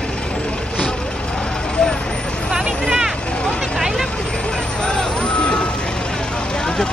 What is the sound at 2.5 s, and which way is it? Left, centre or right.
Vehicle, centre.